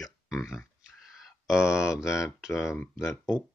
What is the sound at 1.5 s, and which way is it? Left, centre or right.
Speech, centre.